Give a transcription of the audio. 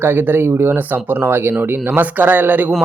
ಆಗಿದ್ದರೆ ಈ ವಿಡಿಯೋನ ಸಂಪೂರ್ಣವಾಗಿ ನೋಡಿ. ನಮಸ್ಕಾರ ಎಲ್ಲರಿಗೂ.